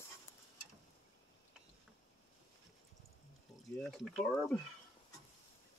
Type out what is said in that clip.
Full gas in the carb.